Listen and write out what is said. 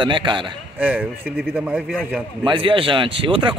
Né, cara? É, um estilo de vida mais viajante mesmo. Mais viajante. Outra